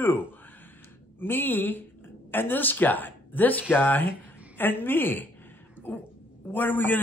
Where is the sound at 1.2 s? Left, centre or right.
Left.